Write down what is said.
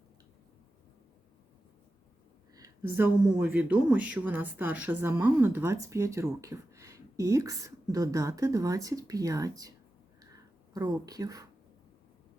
За умови відомо, що вона старша за маму на 25 років. Х додати 25 років.